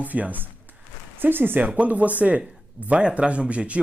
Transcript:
Confiança. Seja sincero, quando você vai atrás de um objetivo,